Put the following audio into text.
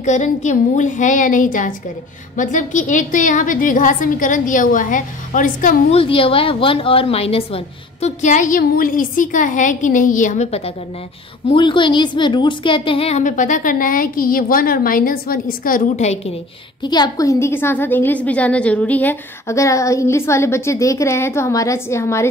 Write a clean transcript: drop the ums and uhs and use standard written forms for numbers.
समीकरण के मूल है या नहीं जांच करें। मतलब कि एक तो यहाँ पे द्विघात समीकरण दिया हुआ है और इसका मूल दिया हुआ है 1 और -1, तो क्या ये मूल इसी का है कि नहीं, ये हमें पता करना है। मूल को इंग्लिश में रूट्स कहते हैं। हमें पता करना है कि ये 1 और -1 इसका रूट है कि नहीं। ठीक है, आपको हिंदी के साथ साथ इंग्लिश भी जानना जरूरी है। अगर इंग्लिश वाले बच्चे देख रहे हैं तो हमारे।